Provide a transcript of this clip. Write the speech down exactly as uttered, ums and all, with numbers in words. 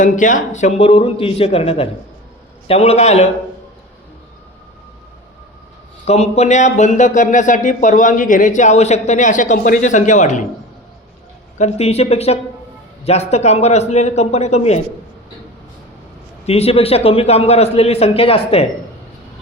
संख्या शंभरवरून तीनशे करण्यात आली. त्यामुळं काय आलं? कंपन्या बंद करण्यासाठी परवानगी घेण्याची आवश्यकता नाही अशा कंपनीची संख्या वाढली, कारण तीनशेपेक्षा जास्त कामगार असलेल्या कंपन्या कमी आहेत, तीनशेपेक्षा कमी कामगार असलेली संख्या जास्त आहे.